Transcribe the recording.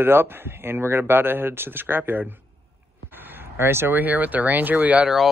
It up, and we're about to head to the scrapyard. All right, so we're here with the Ranger. We got her all